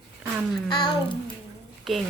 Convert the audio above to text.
อืม เอา เก่ง